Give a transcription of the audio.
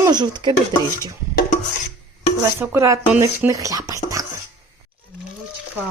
Жовтки до дріжджів. Леся, акуратно, не хляпай так. Молочка.